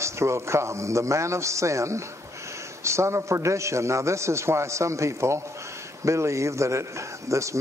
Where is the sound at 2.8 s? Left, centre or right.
Right.